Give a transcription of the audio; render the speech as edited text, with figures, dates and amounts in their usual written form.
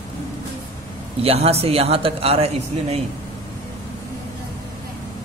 यहां से यहां तक आ रहा है इसलिए नहीं।